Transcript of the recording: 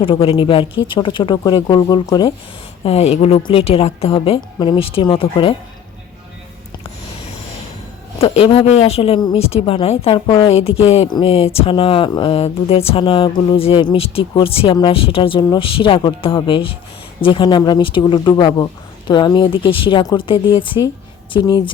ছোট করে নিবে আর কি, ছোট ছোট করে গোল গোল করে এগুলো প্লেটে রাখতে হবে, মানে মিষ্টির মতো করে। তো এভাবেই আসলে মিষ্টি বানায়। তারপর এদিকে ছানা, দুধের ছানাগুলো যে মিষ্টি করছি আমরা, সেটার জন্য শিরা করতে হবে, যেখানে আমরা মিষ্টিগুলো ডুবাবো। তো আমি ওদিকে শিরা করতে দিয়েছি, চিনি।